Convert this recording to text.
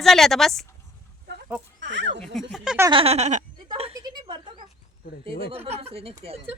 झाले आता बस. ते बरोबर दुसरे निघते अजून.